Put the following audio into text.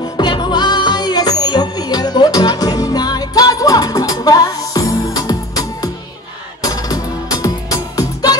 Them why you say you feel, but not deny. 'Cause what? Right.